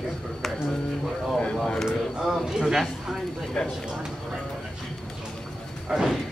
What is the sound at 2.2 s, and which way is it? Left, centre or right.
Speech, centre.